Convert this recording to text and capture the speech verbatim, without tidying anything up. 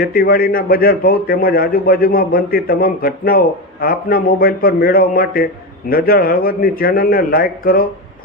ખેતીવાડીના બજાર ભાવ તેમજ આજુબાજુમાં બનતી તમામ ઘટનાઓ આપના મોબાઈલ પર મેળવવા માટે નજર હળવદની ચેનલને લાઇક કરો.